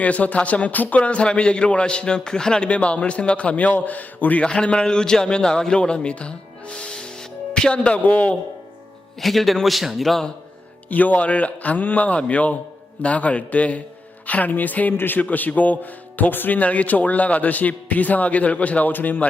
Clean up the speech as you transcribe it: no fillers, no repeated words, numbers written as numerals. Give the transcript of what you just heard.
통해서 다시 한번 굳건한 사람이 되기를 원하시는 그 하나님의 마음을 생각하며 우리가 하나님만을 의지하며 나가기를 원합니다. 피한다고 해결되는 것이 아니라 여호와를 앙망하며 나아갈 때 하나님이 새 힘 주실 것이고 독수리 날개쳐 올라가듯이 비상하게 될 것이라고 주님.